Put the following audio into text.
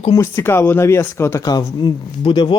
Комусь цікаво, навіска така буде.